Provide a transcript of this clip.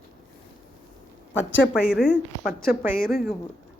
பச்சை பயிறு. பச்சை பயிறு.